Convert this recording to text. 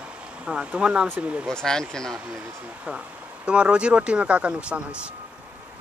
हाँ, तुम्हार नाम से मिले? गोसाइन के नाम से मिली। हाँ, तुम्हार रोजी रोटी में का का नुकसान होइस?